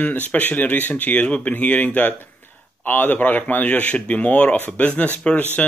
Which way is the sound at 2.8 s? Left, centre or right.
Left.